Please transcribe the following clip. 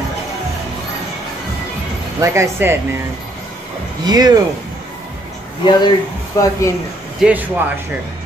Like I said, man, you, the other fucking dishwasher.